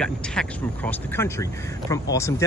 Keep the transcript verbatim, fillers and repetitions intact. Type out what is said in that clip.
Gotten texts from across the country from awesome.